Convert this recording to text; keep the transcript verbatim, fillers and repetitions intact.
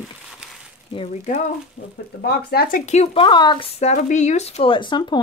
Here we go. We'll put the box. That's a cute box. That'll be useful at some point.